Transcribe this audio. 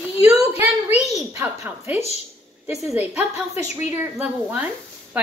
You can read, Pout Pout Fish. This is a Pout Pout Fish Reader Level 1 by